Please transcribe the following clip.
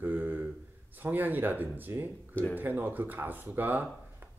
그 성향이라든지 그 테너 그 가수가.